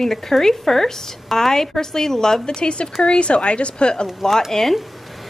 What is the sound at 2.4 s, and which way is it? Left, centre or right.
A woman's voice, left.